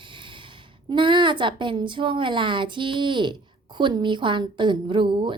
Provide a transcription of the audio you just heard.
น่าจะเป็นช่วงเวลาที่คุณมีความตื่นรู้